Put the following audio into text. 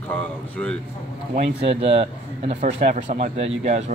Call, I was ready. Wayne said in the first half or something like that, you guys were.